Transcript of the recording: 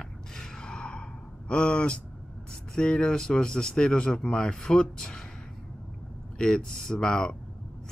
Status was the status of my foot. It's about